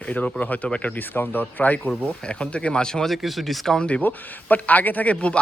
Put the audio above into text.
এটার উপরে হয়তো একটা ডিসকাউন্ট দেওয়ার ট্রাই করব। এখন থেকে মাঝে মাঝে কিছু ডিসকাউন্ট দিব, বাট আগে থেকে।